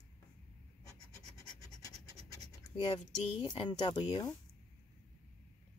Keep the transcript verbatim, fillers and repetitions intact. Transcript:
We have D and W.